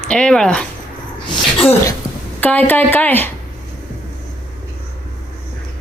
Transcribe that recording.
ए बाळा, काय काय काय?